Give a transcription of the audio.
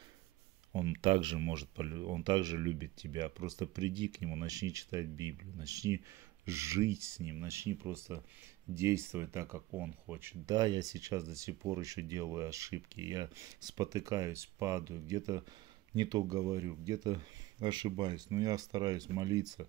Он также любит тебя. Просто приди к Нему, начни читать Библию, начни жить с Ним, начни просто действовать так, как Он хочет. Да, я сейчас до сих пор еще делаю ошибки, я спотыкаюсь, падаю, где-то не то говорю, где-то ошибаюсь, но я стараюсь молиться.